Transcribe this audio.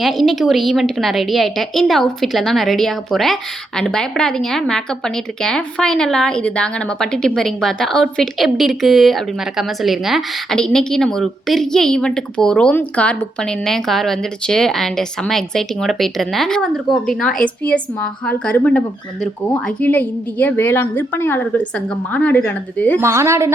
இன்றைக்கி ஒரு ஈவெண்ட்டுக்கு நான் ரெடி ஆகிட்டேன். இந்த அவுட்ஃபிட்டில் தான் நான் ரெடி ஆக போகிறேன். அண்ட் பயப்படாதீங்க, மேக்கப் பண்ணிகிட்ருக்கேன். ஃபைனலாக இது தாங்க நம்ம பட்டி டிம்பரிங் பார்த்தா அவுட்ஃபிட் எப்படி இருக்குது அப்படின்னு மறக்காமல் சொல்லிடுங்க. அண்ட் இன்றைக்கி நம்ம ஒரு பெரிய ஈவெண்ட்டுக்கு போகிறோம். கார் புக் பண்ணியிருந்தேன், கார் வந்துடுச்சு. அண்ட் செம்ம எக்ஸைட்டிங்கோட போயிட்டு இருந்தேன். எங்கே வந்திருக்கோம் அப்படின்னா எஸ்பிஎஸ் மஹால் கருமண்டபம்க்கு வந்திருக்கோம். அகில இந்திய வேளாண் விற்பனையாளர்கள் சங்கம் மாநாடு நடந்தது. மாநாடு.